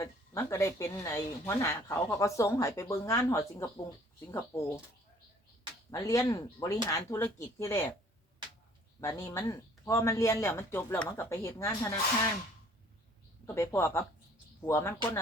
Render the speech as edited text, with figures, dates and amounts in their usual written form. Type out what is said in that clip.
มันก็ได้เป็นไอ้หัวหน้าเขาเขาก็ส่งให้ไปเบิ่งงานหอสิงคโปร์สิงคโปร์ มันเรียนบริหารธุรกิจที่แรก บัดนี้มันพอมันเรียนแล้วมันจบแล้วมันก็ไปเฮ็ดงานธนาคาร ก็ไปพ้อกับผัวมันคน